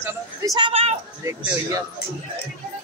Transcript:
देखते भैया।